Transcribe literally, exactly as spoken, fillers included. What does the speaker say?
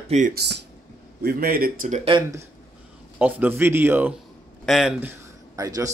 Peeps, we've made it to the end of the video, and I just